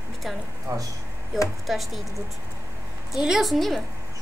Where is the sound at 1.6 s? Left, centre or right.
Centre.